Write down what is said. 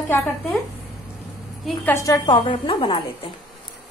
क्या करते हैं कि कस्टर्ड पाउडर अपना बना लेते हैं।